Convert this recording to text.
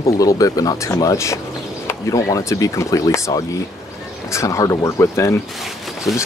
A little bit, but not too much. You don't want it to be completely soggy. It's kind of hard to work with then. So just